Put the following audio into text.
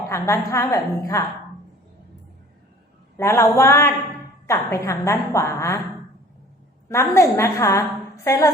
ทางด้านข้างแบบนี้ค่ะ แล้วเราวาดกลับไปทางด้านขวา นับหนึ่งนะคะเซตละ